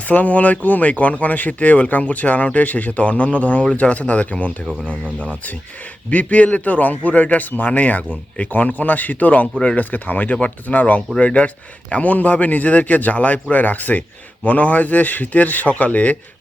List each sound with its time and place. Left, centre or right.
0.1 s speech: left
5.0 s speech: right
6.1 s speech: left